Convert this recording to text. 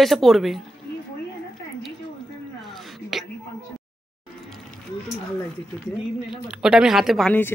এসে পড়বে। ওটা আমি হাতে বানিয়েছি।